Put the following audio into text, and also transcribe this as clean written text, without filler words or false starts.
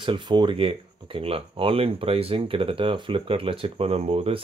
Pixel 4a ஓகேங்களா. Online pricing கிட்டத்தட்ட ஃப்ளிப்கார்ட்டில் செக் பண்ணும்போது.